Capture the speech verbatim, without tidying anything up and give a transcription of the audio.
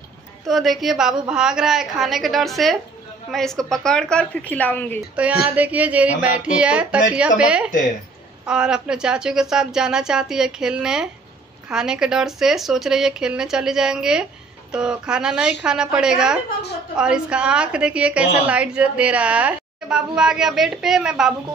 तो देखिए बाबू भाग रहा है खाने के डर से, मैं इसको पकड़ कर फिर खिलाऊंगी। तो यहाँ देखिए जेरी बैठी है तकिया पे और अपने चाचू के साथ जाना चाहती है खेलने। खाने के डर से सोच रही है खेलने चले जाएंगे तो खाना नहीं खाना पड़ेगा। और इसका आंख देखिए कैसे लाइट दे रहा है। बाबू आ गया बेड पे, मैं बाबू को।